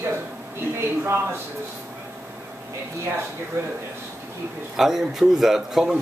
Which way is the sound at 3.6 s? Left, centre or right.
Right.